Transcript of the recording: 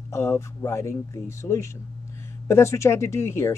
of writing the solution. But that's what you had to do here.